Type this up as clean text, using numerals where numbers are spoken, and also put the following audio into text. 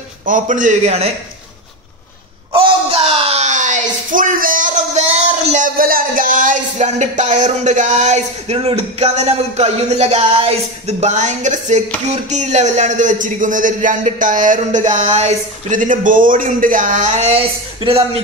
Open ചെയ്യുകയാണ്. ഓ guys, full വേറെ വേറെ ലെവലാണ് ഗായ്സ്. രണ്ട് ടയറുണ്ട് ഗായ്സ്. ഇതിനുള്ള എടുക്കാൻ തന്നെ നമുക്ക് കഴിയുന്നില്ല ഗായ്സ്. ഇത് ഭയങ്കര സെക്യൂരിറ്റി ലെവലാണ് ഇത് വെച്ചിരിക്കുന്നത്. രണ്ട് ടയറുണ്ട് ഗായ്സ്. പിന്നെ ഇതിന്റെ ബോഡി ഉണ്ട് ഗായ്സ്. പിന്നെ.